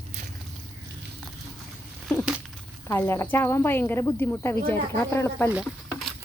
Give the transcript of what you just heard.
കല്ലട ചാവാൻ ഭയങ്കര ബുദ്ധിമുട്ടാണ്, വിചാരിക്കണ അത്ര എളുപ്പമല്ല.